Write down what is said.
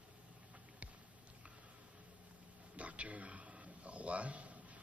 Dr. What?